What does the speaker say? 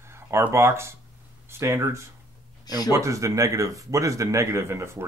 RBOC standards? And sure. What is the negative? What is the negative in the